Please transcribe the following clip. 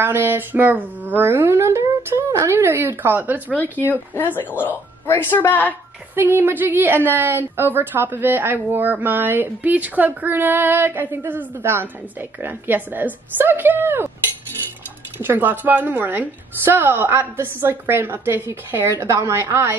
Brownish maroon undertone. I don't even know what you would call it, but it's really cute. It has like a little racerback thingy majiggy, and then over top of it I wore my Beach Club crewneck. I think this is the Valentine's Day crewneck. Yes, it is. So cute. Drink lots of water in the morning. So this is like random update if you cared about my eye.